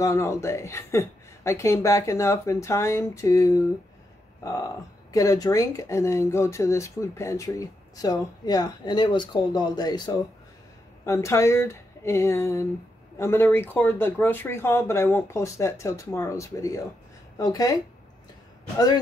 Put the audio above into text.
Gone all day. I came back enough in time to get a drink and then go to this food pantry. So yeah, and it was cold all day. So I'm tired and I'm going to record the grocery haul, but I won't post that till tomorrow's video. Okay? Other